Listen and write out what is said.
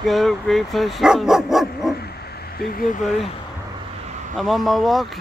Got a great place to live. Be good, buddy. I'm on my walk.